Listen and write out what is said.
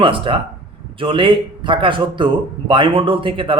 মাছটা জলে থাকা সত্ত্বেও বায়ুমণ্ডল থেকে তারা।